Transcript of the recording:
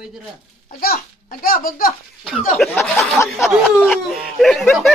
Aga, aga, baga.